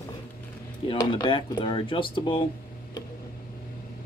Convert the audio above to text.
Get on the back with our adjustable.